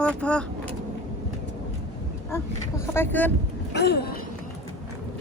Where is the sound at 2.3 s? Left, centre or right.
Centre.